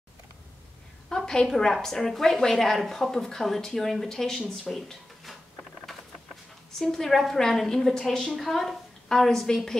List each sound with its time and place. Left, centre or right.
1.0 s a woman's voice: centre
6.8 s a woman's voice: centre
8.2 s a woman's voice: centre
9.3 s a woman's voice: centre